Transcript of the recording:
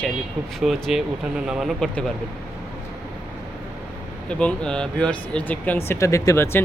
চাইলে খুব সহজে উঠানো নামানো করতে পারবেন। এবং ভিউয়ার্স, এর যে ক্র্যাঙ্কসেটটা দেখতে পাচ্ছেন,